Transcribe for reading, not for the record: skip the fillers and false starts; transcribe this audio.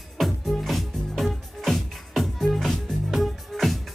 (no speech)